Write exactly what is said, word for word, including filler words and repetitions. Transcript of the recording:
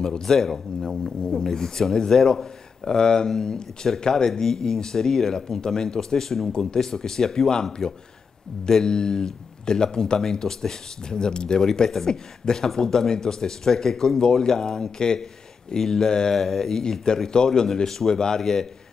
Zero, un'edizione zero, ehm, cercare di inserire l'appuntamento stesso in un contesto che sia più ampio del, dell'appuntamento stesso, devo ripetermi, sì, dell'appuntamento stesso, cioè che coinvolga anche il, il territorio nelle sue varie